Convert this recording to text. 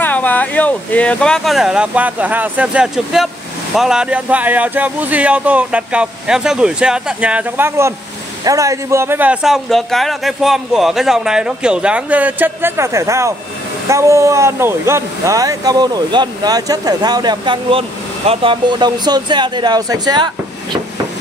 Nào mà yêu thì các bác có thể là qua cửa hàng xem xe trực tiếp hoặc là điện thoại cho Vũ Duy Auto đặt cọc, em sẽ gửi xe tận nhà cho các bác luôn. Em này thì vừa mới về xong, được cái là cái form của cái dòng này nó kiểu dáng chất rất là thể thao, cabo nổi gân, đấy, cabo nổi gân, đấy, chất thể thao đẹp căng luôn. Và toàn bộ đồng sơn xe thì đều sạch sẽ.